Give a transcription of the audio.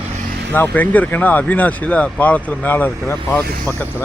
நான் இப்போ எங்கே இருக்கேன்னா அவினாசியில் பாலத்தில் மேலே இருக்கிறேன், பாலத்துக்கு பக்கத்தில்.